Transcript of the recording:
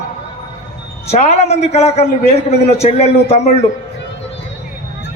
చాలా మంది కళాకారులు వేదిక మీద ఉన్న చెల్లెళ్ళు, తమ్ముళ్ళు.